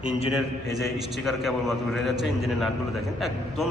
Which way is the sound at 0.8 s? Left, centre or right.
Centre.